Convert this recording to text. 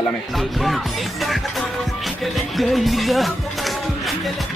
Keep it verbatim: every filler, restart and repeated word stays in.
Lamɛn.